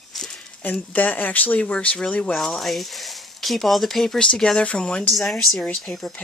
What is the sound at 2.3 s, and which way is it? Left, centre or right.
Speech, centre.